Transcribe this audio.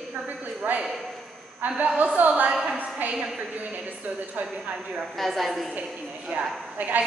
Perfectly right. But also a lot of times pay him for doing it, just throw the toy behind you after As I leave. Taking it. Yeah. Like I.